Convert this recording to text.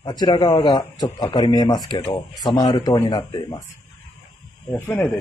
あちら側がちょっと明かり見えますけど、サマール島になっています。船で